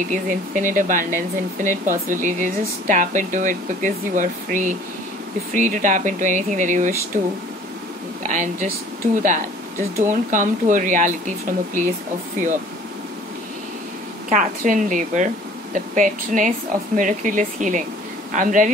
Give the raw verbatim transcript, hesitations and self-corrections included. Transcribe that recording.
Infinite abundance, infinite possibilities. Just tap into it because you are free. You're free to tap into anything that you wish to, and just do that. Just don't come to a reality from a place of fear. Catherine Labouré, the patroness of miraculous healing. I'm ready.